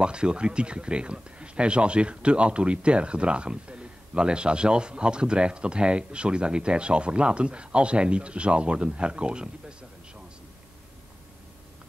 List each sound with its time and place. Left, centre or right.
0.0 s speech: right